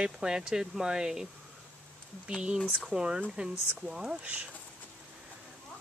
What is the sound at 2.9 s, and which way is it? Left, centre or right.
Speech, centre.